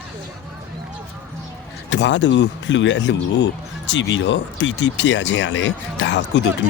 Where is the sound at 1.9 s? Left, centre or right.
Left.